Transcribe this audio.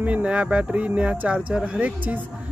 में नया बैटरी, नया चार्जर, हर एक चीज़।